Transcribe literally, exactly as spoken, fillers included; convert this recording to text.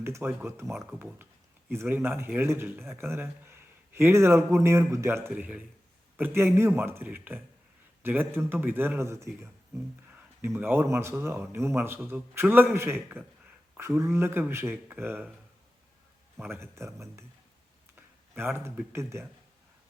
ಖಂಡಿತವಾಗಿ ಗೊತ್ತು ಮಾಡ್ಕೋಬೋದು. ಇದುವರೆಗೆ ನಾನು ಹೇಳಿರಲಿಲ್ಲ, ಯಾಕಂದರೆ ಹೇಳಿದರೆ ಅಲ್ಲಿ ಕೂಡ ನೀವೇನು ಗುದ್ದಾಡ್ತೀರಿ ಹೇಳಿ, ಪ್ರತಿಯಾಗಿ ನೀವು ಮಾಡ್ತೀರಿ ಇಷ್ಟೇ. ಜಗತ್ತಿನ ತುಂಬ ಇದೇ ನಡೆದೈತಿ ಈಗ. ನಿಮ್ಗೆ ಅವ್ರು ಮಾಡಿಸೋದು, ಅವ್ರು ನೀವು ಮಾಡಿಸೋದು, ಕ್ಷುಲ್ಲಕ ವಿಷಯಕ್ಕೆ ಕ್ಷುಲ್ಲಕ ವಿಷಯಕ್ಕೆ ಮಾಡಕತ್ತಾರೆ ಮಂದಿ. ಬ್ಯಾಡ್ದು ಬಿಟ್ಟಿದ್ದೆ.